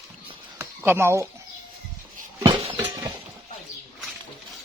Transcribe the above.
Kamau.